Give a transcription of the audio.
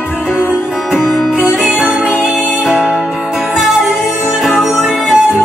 그리움이 나를 울려요.